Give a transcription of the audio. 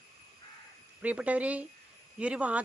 പ്രിയപ്പെട്ടവരെ, ഈ ഒരു